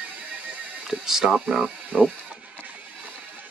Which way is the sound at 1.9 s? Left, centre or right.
Right.